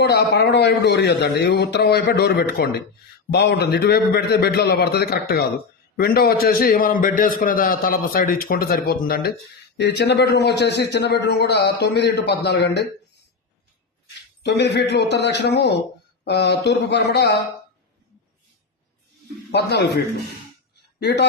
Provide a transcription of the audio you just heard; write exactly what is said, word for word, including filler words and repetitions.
కూడా పడమట వైపు డోర్ ఇవ్వద్దండి, ఉత్తరం వైపే డోర్ పెట్టుకోండి, బాగుంటుంది. ఇటువైపు పెడితే బెడ్లలో పడుతుంది, కరెక్ట్ కాదు. విండో వచ్చేసి మనం బెడ్ వేసుకునే దా- తలపు సైడ్ ఇచ్చుకుంటే సరిపోతుందండి. ఈ చిన్న బెడ్రూమ్ వచ్చేసి, చిన్న బెడ్రూమ్ కూడా తొమ్మిది ఇంటూ పద్నాలుగు అండి. తొమ్మిది ఫీట్లు ఉత్తర దక్షిణము, ఆ, తూర్పు పడమట పద్నాలుగు ఫీట్లు. ఈ.